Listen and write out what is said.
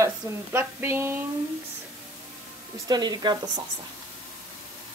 Got some black beans. We still need to grab the salsa.